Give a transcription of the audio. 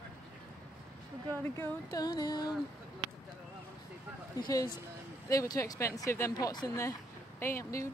We gotta go down because they were too expensive, them pots in there. Damn, dude.